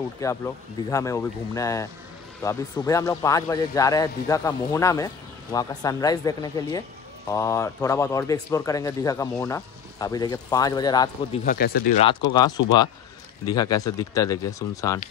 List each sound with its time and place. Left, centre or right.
0.2 s a man's voice: centre
11.4 s speech: left
12.0 s a man's voice: centre